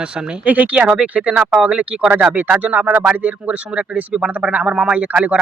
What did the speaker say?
সামনে। এই কি আর হবে, খেতে না পাওয়া গেলে কি করা যাবে? তার জন্য আপনারা বাড়িতে এরকম করে সুন্দর একটা রেসিপি বানাতে পারেন। আমার মামা এই যে কালি।